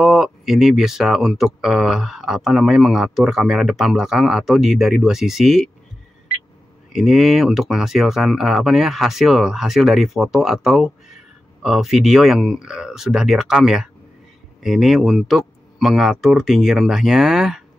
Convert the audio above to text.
Ini bisa untuk apa namanya, mengatur kamera depan belakang atau dari dua sisi. Ini untuk menghasilkan apa namanya, hasil dari foto atau video yang sudah direkam ya. Ini untuk mengatur tinggi rendahnya.